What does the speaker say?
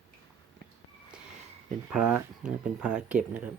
เป็นพระนะเป็นพระเก็บนะครับ